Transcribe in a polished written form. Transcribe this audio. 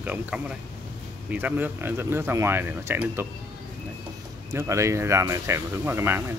Cái ống cắm vào đây, mình dắt nước, dẫn nước ra ngoài để nó chạy liên tục. Đấy. Nước ở đây dàn này chảy hướng vào cái máng này.